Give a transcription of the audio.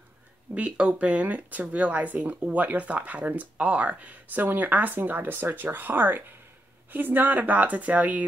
Be open to realizing what your thought patterns are. So when you're asking God to search your heart, He's not about to tell you